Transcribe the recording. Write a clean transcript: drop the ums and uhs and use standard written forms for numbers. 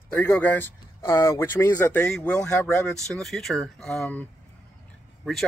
There you go, guys. Which means that they will have rabbits in the future. Reach